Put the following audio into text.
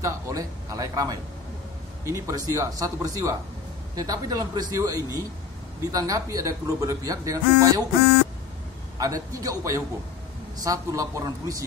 Oleh khalayak ramai. Ini peristiwa, satu peristiwa. Tetapi dalam peristiwa ini ditanggapi ada kedua belah pihak dengan upaya hukum. Ada tiga upaya hukum. Satu, laporan polisi.